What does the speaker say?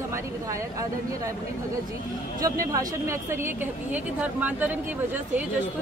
हमारी विधायक आदरणीय रायमुनी भगत जी जो अपने भाषण में अक्सर ये कहती है कि धर्मांतरण की वजह से जशपुर